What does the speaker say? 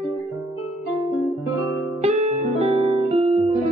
(no speech)